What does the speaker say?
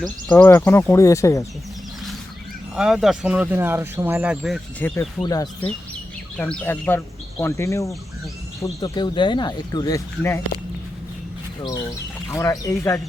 তাও এখনও কুঁড়ি এসে গেছে। আর 10-15 দিন আরও সময় লাগবে ঝেপে ফুল আসতে, কারণ একবার কন্টিনিউ ফুল তো কেউ দেয় না, একটু রেস্ট নেয়। তো আমরা এই গাছ।